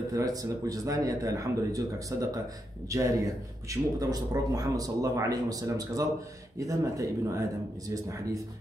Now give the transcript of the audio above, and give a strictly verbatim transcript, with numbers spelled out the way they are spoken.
Тратится на путь знания, это, альхамдулилля, идет как садака джария. Почему? Потому что пророк Мухаммад, саллаху алейхи вассалям, сказал: «إذا مات ابن آدم», известный хадис.